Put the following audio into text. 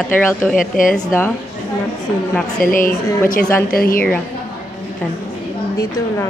Lateral to it is the Maxillae. Maxillae, which is until here. Dito lang.